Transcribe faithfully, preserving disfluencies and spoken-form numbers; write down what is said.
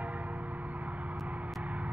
(no speech)